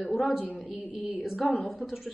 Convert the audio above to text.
urodzin i zgonów, no to